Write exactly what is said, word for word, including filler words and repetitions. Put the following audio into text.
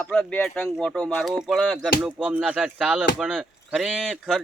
આપણે બે ટંક ઓટો મારવો પડે, ઘરનું કામ ના થાય ચાલે, પણ ખરેખર.